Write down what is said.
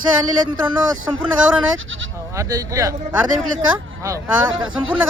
आणलेले आहेत मित्रांनो, संपूर्ण गावरान आहेत. अर्धे इकल्या. अर्धे विकलेत का? हा, संपूर्ण.